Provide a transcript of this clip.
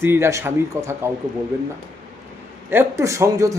স্ত্রীরা স্বামীর কথা কাউকে বলবেন না, একটু সংযত।